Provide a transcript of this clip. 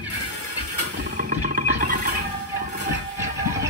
(no speech)